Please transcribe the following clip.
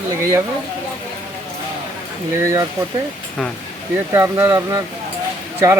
লেগে যাবে, লেগে যাওয়ার পথে এতে আপনার 4।